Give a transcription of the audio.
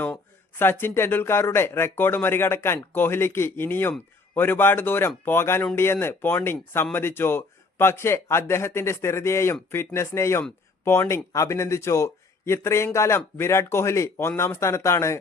Sachin ടെണ്ടുൽക്കറുടെ record മറികടക്കാൻ കോഹ്ലിക്ക് ഇനിയും ഒരുപാട് ദൂരം പോകാനുണ്ട് എന്ന് പോണ്ടിങ് സമ്മതിച്ചു. പക്ഷേ അദ്ദേഹത്തിന്റെ സ്ഥിരതയെയും ഫിറ്റ്നസിനെയും പോണ്ടിങ് അഭിനന്ദിച്ചു. ഇത്രയും കാലം വിരാട് കോഹ്ലി ഒന്നാം സ്ഥാനത്താണ്.